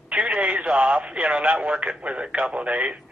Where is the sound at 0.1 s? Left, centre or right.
Right.